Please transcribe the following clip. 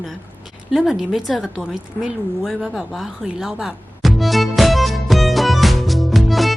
นะ เรื่องแบบนี้ไม่เจอกับตัวไม่รู้เว้ยว่าแบบว่าเฮ้ยเราแบบ